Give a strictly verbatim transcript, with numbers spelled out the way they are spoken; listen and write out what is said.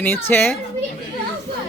নিচ্ছে।